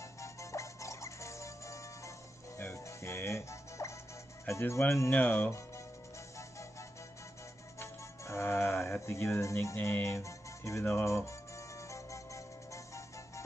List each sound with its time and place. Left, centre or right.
0.2 s music: left
4.5 s speech: left
5.1 s speech: left
7.8 s music: left
9.0 s speech: left
10.0 s music: left